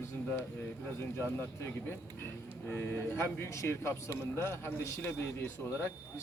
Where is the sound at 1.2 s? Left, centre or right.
Left.